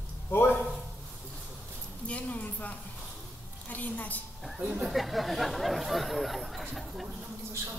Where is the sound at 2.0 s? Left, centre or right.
Left.